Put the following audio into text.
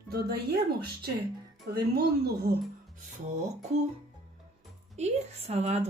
Додаємо ще лимонного соку і салат.